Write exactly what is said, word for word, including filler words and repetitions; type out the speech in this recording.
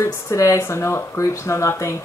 Groups today, so no groups, no nothing.